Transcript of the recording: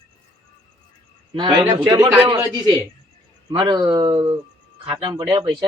ના. ભાઈને ભૂતળી કાઢી વળગી છે. મારે ખાતામાં પડ્યા પૈસા.